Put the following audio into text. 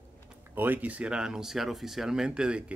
Hoy quisiera anunciar oficialmente de que